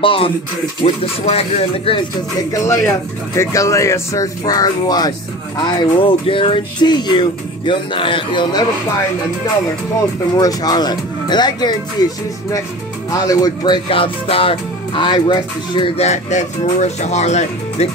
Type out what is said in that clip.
Bomb with the swagger and the grace. Just Hikalea, Hikalea, search far and wide. I will guarantee you, you'll never find another close to Marisha Harlett. And I guarantee you, she's the next Hollywood breakout star. I rest assured that that's Marisha Harlett. The